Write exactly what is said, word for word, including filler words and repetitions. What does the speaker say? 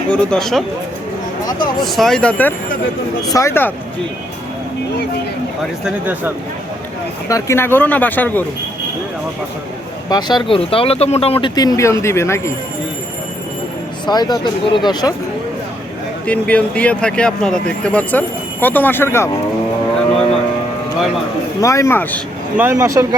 গরু দর্শক, ছয় দাঁতের, ছয় দাঁত। পাকিস্তানি দেশাল। আপনার কিনা গরু না বাসার গরু? আমার বাসার। বাসার গরু। তাহলে তো মোটামুটি তিন বিয়ন দিবে নাকি? ছয় দাঁতের গরু দর্শক, তিন বিয়ন দিয়ে থাকে, আপনারা দেখতে পাচ্ছেন। কত মাসের গাব? নয় মাস। নয় মাস। নয় মাস, নয় মাসের।